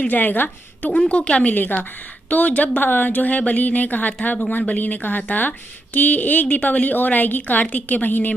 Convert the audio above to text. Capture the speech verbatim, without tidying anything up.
जाएगा तो उनको क्या मिलेगा। तो जब जो है बलि ने कहा था, भगवान बलि ने कहा था कि एक दीपावली और आएगी कार्तिक के महीने।